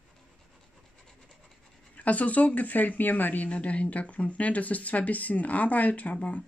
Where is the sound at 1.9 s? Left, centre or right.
Left.